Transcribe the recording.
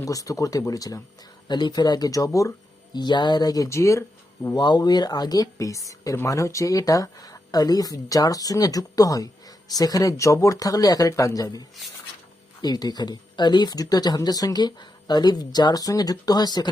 মুখস্থ করতে বলেছিলাম। আলিফের আগে জবর, ইয়ায়ের আগে জের, ওয়াও এর আগে পেশ। এর মানে হচ্ছে এটা আলিফ যার সঙ্গে যুক্ত হয় সেখানে জবর থাকলে এখানে টান যাবে। এই তো এখানে আলিফ যুক্ত হচ্ছে হামজার সঙ্গে, আলিফ যার সঙ্গে যুক্ত হয় সেখানে।